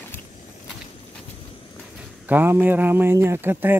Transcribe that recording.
Kameramennya ketet.